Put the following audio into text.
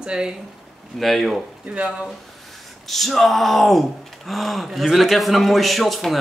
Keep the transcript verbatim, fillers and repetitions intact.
Thee. Nee joh. Jawel. Zo! Hier wil ik even een mooi shot van hebben.